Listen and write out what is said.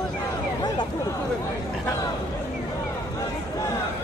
前が通る。